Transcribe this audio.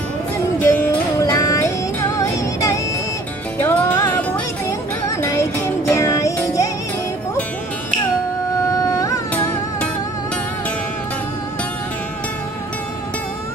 Xin dừng lại nơi đây cho buổi tiễn đưa này thêm vài giây phút nữa.